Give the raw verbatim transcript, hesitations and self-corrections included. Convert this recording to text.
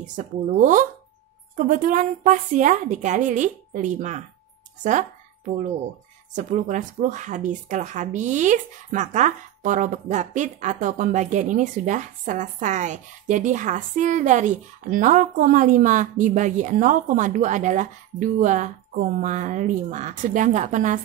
sepuluh, kebetulan pas ya dikali lima. sepuluh. sepuluh kurang sepuluh habis. Kalau habis, maka porogapit atau pembagian ini sudah selesai. Jadi hasil dari nol koma lima dibagi nol koma dua adalah dua koma lima. Sudah nggak penasaran?